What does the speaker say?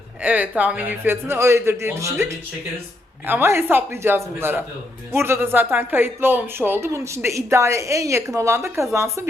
Evet, tahmini fiyatını öyledir diye düşündük. Onları da bir çekeriz. Ama hesaplayacağız bunları. Hesaplayalım, bir Burada da zaten kayıtlı olmuş oldu. Bunun için de iddiaya en yakın olan da kazansın.